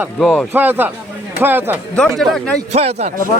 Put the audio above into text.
10। 6000, 6000। 10 টাকা নাই। 6000।